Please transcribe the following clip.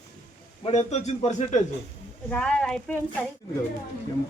మరి ఎంత వచ్చింది పర్సంటేజ్? అయిపోయింది సరే.